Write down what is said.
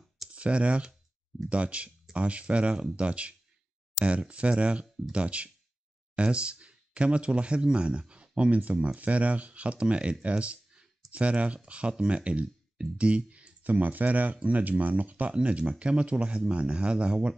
فراغ dash H فراغ dash R فراغ dash S كما تلاحظ معنا، ومن ثم فراغ خط مائل S فراغ خط مائل D، ثم فراغ نجمة نقطة نجمة. كما تلاحظ معنا هذا هو.